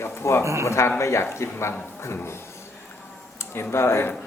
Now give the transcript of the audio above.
กับพวกอุปทานไม่อยากกินมัง เห็นว่า